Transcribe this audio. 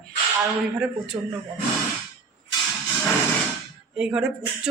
আর ওই ঘরে প্রচণ্ড গরম, এই ঘরে।